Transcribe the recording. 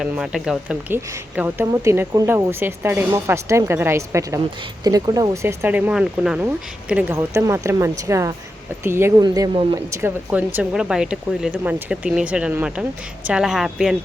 అనమాట గౌతమ్కి. గౌతమ్ తినకుండా ఊసేస్తాడేమో, first time కదా రైస్ పెట్టడం, తినకుండా ఊసేస్తాడేమో అనుకున్నాను. కానీ గౌతమ్ మాత్రం మంచిగా తీయగా ఉందేమో, మంచిగా కొంచెం కూడా బయటకు పోయలేదు, మంచిగా తినేసాడు అనమాట. చాలా హ్యాపీ.